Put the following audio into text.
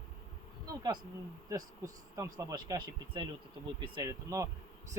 Ну, якась десь якусь там слабачка ще підсилювати, то будуть підсилювати. Но.